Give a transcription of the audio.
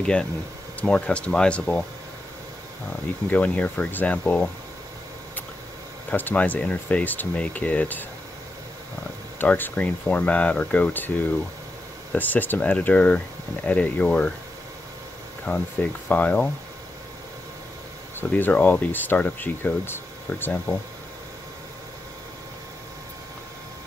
And it's more customizable. You can go in here, for example, customize the interface to make it dark screen format, or go to the system editor and edit your config file. So these are all the startup G codes, for example.